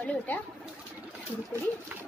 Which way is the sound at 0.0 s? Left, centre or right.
Centre.